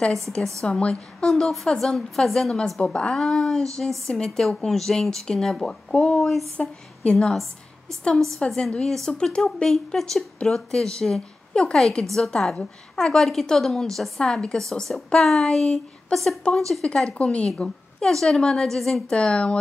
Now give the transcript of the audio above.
Acontece que a sua mãe andou fazendo umas bobagens, se meteu com gente que não é boa coisa, e nós estamos fazendo isso pro teu bem, para te proteger. E o Kaique diz: Otávio, agora que todo mundo já sabe que eu sou seu pai, você pode ficar comigo. E a Germana diz então: